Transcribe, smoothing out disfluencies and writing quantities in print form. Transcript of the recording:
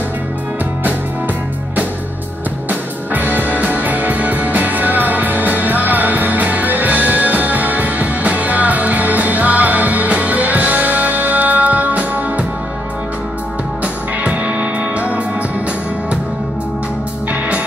Tell me how you feel. Tell me how you feel. Empty.